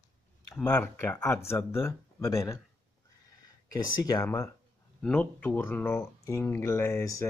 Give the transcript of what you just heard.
Marca Azad, va bene? Che si chiama Notturno Inglese.